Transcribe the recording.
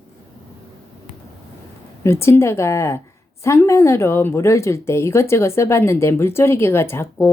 루친다가 상면으로 물을 줄 때 이것저것 써봤는데 물조리개가 작고